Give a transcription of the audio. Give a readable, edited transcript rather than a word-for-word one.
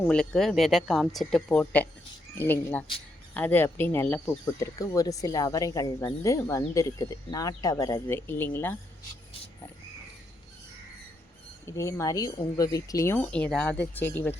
உங்களுக்கு விதை காமிச்சிட்டு போட்டேன் இல்லைங்களா? அது அப்படி நல்லா பூ பூத்துருக்கு. ஒரு சில அவரைகள் வந்திருக்குது. நாட்டவரை அது இல்லைங்களா? இதே மாதிரி உங்கள் வீட்லேயும் ஏதாவது செடி வச்சு.